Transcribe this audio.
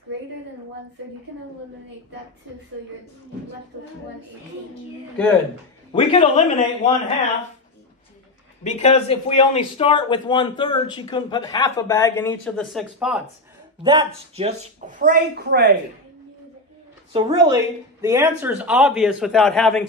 Greater than 1/3, you can eliminate that too, so you're left with 1/18. Good. We could eliminate 1/2 because if we only start with 1/3, she couldn't put half a bag in each of the 6 pots. That's just cray-cray. So really, the answer is obvious without having